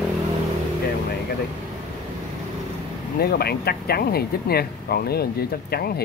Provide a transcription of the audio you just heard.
Keo này cái đi. Nếu các bạn chắc chắn thì chích nha, còn nếu mình chưa chắc chắn thì.